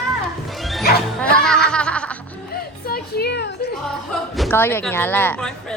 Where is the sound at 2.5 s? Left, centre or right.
Left.